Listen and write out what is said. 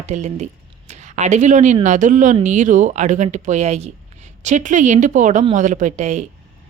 వాటిల్లింది. అడవిలోని నదుల్లో నీరు అడుగంటిపోయాయి. చెట్లు ఎండిపోవడం మొదలుపెట్టాయి.